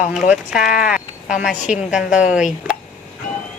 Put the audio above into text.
องรสชาติ เรามาชิมกันเลย